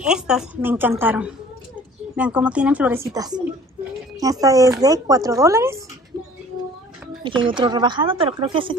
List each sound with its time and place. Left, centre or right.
0.0 s a woman's voice: centre
7.2 s speech: centre